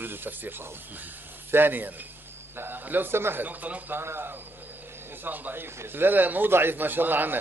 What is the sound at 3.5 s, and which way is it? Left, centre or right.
Speech, right.